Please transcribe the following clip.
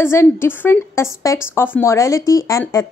Present different aspects of morality and ethics.